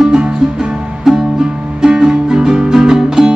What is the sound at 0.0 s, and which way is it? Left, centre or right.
Music, right.